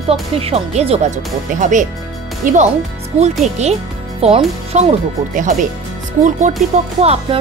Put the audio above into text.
কর্তৃপক্ষের সঙ্গে যোগাযোগ করতে হবে এবং স্কুল থেকে ফর্ম সংগ্রহ করতে হবে। স্কুল কর্তৃপক্ষ আপনার